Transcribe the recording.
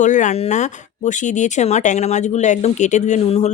রান্না বসিয়ে দিয়েছে মা। ট্যাংরা মাছগুলো একদম কেটে ধুয়ে নুন হলুদ।